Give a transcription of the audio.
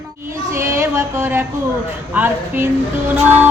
నీ సేవ కొరకు అర్పింతునో.